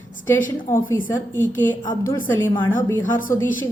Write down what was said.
Station officer EK Abdul സലീമാണ് Bihar സ്വദേശി.